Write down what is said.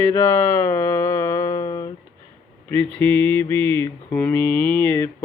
রাত, পৃথিবী ঘুমিয়ে।